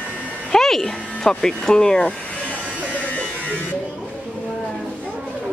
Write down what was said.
Hey, puppy, come here.